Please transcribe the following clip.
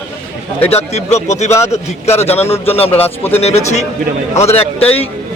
এটা তীব্র প্রতিবাদ, ধিক্কার জানানোর জন্য আমরা রাজপথে নেমেছি। আমাদের একটাই